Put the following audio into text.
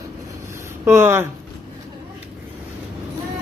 เฮ้ย